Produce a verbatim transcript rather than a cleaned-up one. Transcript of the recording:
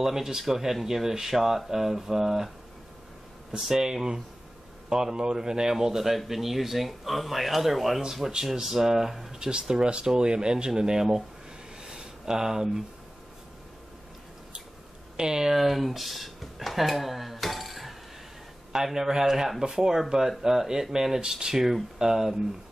Let me just go ahead and give it a shot of uh, the same automotive enamel that I've been using on my other ones, which is uh, just the Rust-Oleum engine enamel. Um, and I've never had it happen before, but uh, it managed to um,